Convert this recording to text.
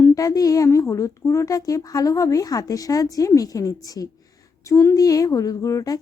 নুনটা দিয়ে আমি হলুদ গুঁড়োটাকে ভালোভাবে হাতের সাহায্যে মেখে নিচ্ছি। চুন দিয়ে হলুদ গুঁড়োটা।